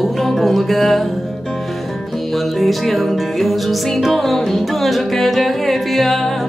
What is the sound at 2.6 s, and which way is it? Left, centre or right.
Music, centre.